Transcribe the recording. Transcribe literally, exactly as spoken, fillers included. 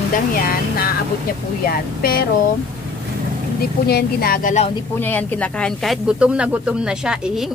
Dang yan, naaabot niya po yan. Pero, hindi po niya yan ginagalaw, hindi po niya yan kinakain. Kahit gutom na gutom na siya, ihing.